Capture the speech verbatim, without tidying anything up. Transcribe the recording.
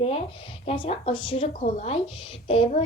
Gerçekten aşırı kolay. Ee, böyle.